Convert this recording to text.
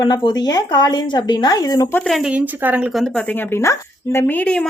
பண்ணால் போதும். ஏன் 1/4 இன்ச் அப்படின்னா இது 32 இன்ச்சுக்காரங்களுக்கு வந்து பார்த்தீங்க அப்படின்னா இந்த மீடியமாக.